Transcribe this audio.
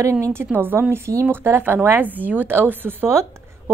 ان انت تنظمي فيه مختلف أنواع الزيوت أو الصوصات.